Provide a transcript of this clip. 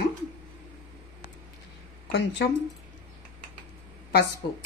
కొంచెం పసుపు.